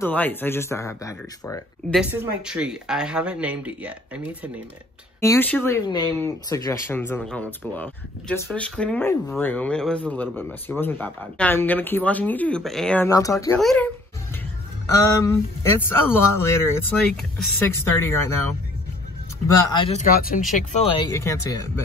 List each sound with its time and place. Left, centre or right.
0.0 s speech: centre
2.0 s speech: centre
5.2 s speech: centre
15.0 s speech: centre
19.4 s speech: centre; by 20.4 s left
21.0 s speech: centre